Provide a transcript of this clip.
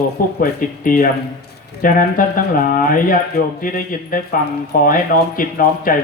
ผู้ป่วยติดเตียง ฉะนั้นท่านทั้งหลายญาติโยมที่ได้ยินได้ฟังขอให้น้อมจิตน้อมใจ